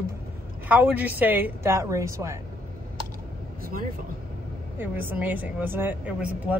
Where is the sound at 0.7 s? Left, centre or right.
Centre.